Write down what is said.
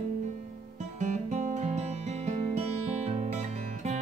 (no speech)